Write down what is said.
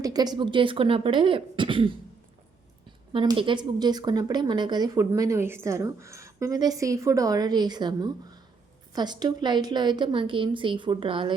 Tickets book చేసుకున్నప్పుడే మనకు అది food menu ఇస్తారు. మేమైతే sea food order చేసాము. ఫస్ట్ ఫ్లైట్లో అయితే మనకి ఏం సీ ఫుడ్ రాలేదు.